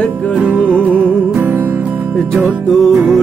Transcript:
करूं, जो तू।